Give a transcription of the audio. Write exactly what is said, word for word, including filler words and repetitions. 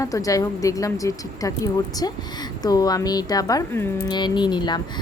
তো যাই হোক, দেখলাম যে ঠিকঠাকই হচ্ছে, তো আমি এটা আবার নিয়ে নিলাম।